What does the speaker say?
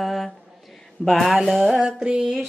Balkrishna.